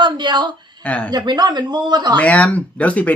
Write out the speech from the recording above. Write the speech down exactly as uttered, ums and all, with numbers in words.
อนเดียว อ่า อยากไปนอนเป็นหมู่มาเถอะ แมนเดี๋ยวสิไป